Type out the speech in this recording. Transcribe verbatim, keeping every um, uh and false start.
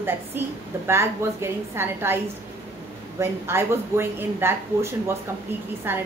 That see, the bag was getting sanitized. When I was going in, that portion was completely sanitized.